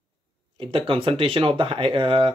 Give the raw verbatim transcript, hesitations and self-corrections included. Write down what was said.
If the concentration of the uh,